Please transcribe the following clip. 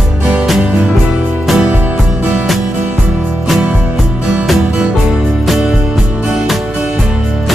(no speech)